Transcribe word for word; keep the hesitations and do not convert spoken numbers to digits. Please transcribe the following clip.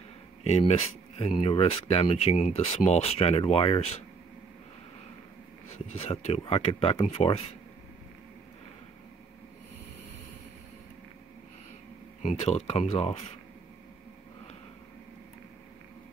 And you miss, and you risk damaging the small stranded wires. So you just have to rock it back and forth until it comes off.